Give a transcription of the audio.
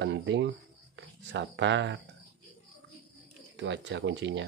Penting sabar, itu aja kuncinya.